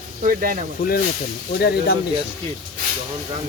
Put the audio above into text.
ওই ডাইনামাইট। ফুলের মতন, ওইটারই দাম বেশি।